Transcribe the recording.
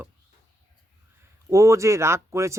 ও যে রাগ করেছে।